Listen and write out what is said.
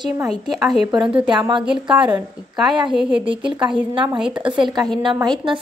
माहिती आहे, परंतु त्यामागील कारण काय आहे हे देखील काहींना माहीत असेल, काहींना माहीत नसेल.